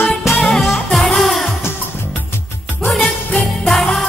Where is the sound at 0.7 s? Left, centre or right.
Centre.